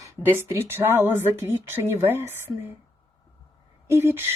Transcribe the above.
Де стрічала заквітчені весни, і від.